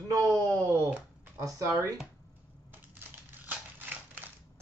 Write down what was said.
Noel Asari.